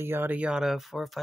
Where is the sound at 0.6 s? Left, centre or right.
Centre.